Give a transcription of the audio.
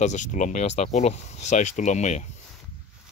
Și tu lămâia asta acolo, să ai și tu lămâie.